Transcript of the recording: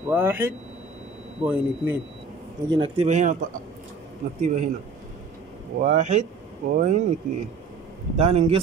1.2. نجي نكتبها هنا، نكتبها هنا 1.2. تاني نقص.